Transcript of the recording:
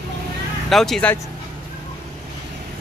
Đâu chị ra.